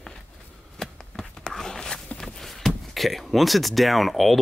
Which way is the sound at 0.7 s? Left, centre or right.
Centre.